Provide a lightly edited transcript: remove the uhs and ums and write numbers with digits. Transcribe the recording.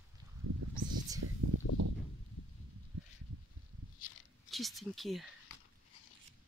Смотрите. Чистенькие.